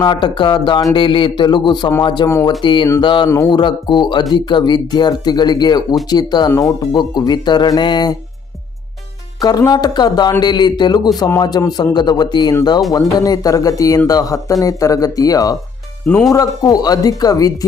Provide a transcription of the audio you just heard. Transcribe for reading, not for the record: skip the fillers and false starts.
ಕರ್ನಾಟಕ ದಾಂಡೇಲಿ ತೆಲುಗು ಸಮಾಜಂ ವತಿಯಿಂದ 100ಕ್ಕೂ ಅಧಿಕ ವಿದ್ಯಾರ್ಥಿಗಳಿಗೆ ಉಚಿತ ನೋಟ್ಬುಕ್ ವಿತರಣೆ. ಕರ್ನಾಟಕ ದಾಂಡೇಲಿ ತೆಲುಗು ಸಮಾಜಂ ಸಂಘದ ವತಿಯಿಂದ 1ನೇ ತರಗತಿಯಿಂದ 10ನೇ ತರಗತಿಯ 100ಕ್ಕೂ ಅಧಿಕ.